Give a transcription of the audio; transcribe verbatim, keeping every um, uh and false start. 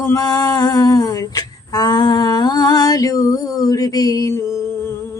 তোমার আলোর বেনু।